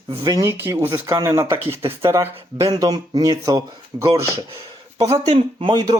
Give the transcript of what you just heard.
Wyniki uzyskane na takich testerach będą nieco gorsze. Poza tym, moi drodzy,